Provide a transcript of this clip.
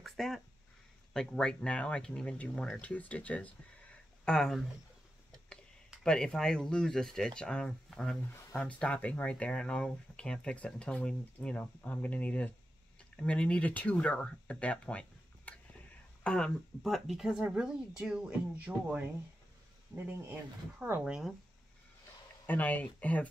That. Like right now, I can even do one or two stitches. But if I lose a stitch, I'm stopping right there, and oh, I can't fix it until we, you know, I'm gonna need a tutor at that point. But because I really do enjoy knitting and purling, and I have